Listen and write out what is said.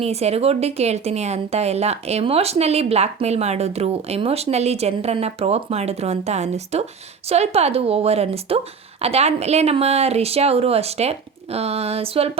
ಸೆರಗೊಡ್ಡಿ ಕೇಳ್ತೀನಿ ಅಂತ ಎಲ್ಲ ಎಮೋಷ್ನಲಿ ಬ್ಲ್ಯಾಕ್ ಮೇಲ್ ಮಾಡಿದ್ರು, ಎಮೋಷ್ನಲಿ ಜನರನ್ನು ಪ್ರೊವೋಕ್ ಮಾಡಿದ್ರು ಅಂತ ಅನ್ನಿಸ್ತು. ಸ್ವಲ್ಪ ಅದು ಓವರ್ ಅನ್ನಿಸ್ತು. ಅದಾದಮೇಲೆ ನಮ್ಮ ರಿಷಾ ಅವರು ಅಷ್ಟೇ, ಸ್ವಲ್ಪ.